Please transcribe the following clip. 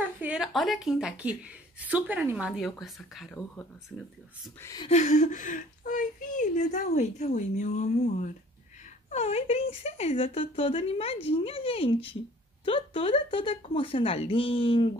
Sexta-feira, olha quem tá aqui, super animada e eu com essa cara horrorosa, meu Deus. Oi, filha, dá oi, meu amor. Oi, princesa, tô toda animadinha, gente. Tô toda mostrando a língua.